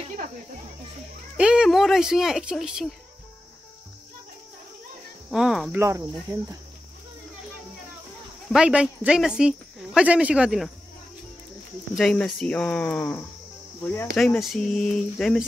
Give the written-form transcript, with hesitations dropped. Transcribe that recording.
ए म रहेछु यहाँ, एकछिन एकछिन। अँ ब्लर हुँदै थियो नि त। बाई बाई, जय मसी। खै जय मसी गरिदिनु। जय मसी, अँ जय मसी, जय मसी।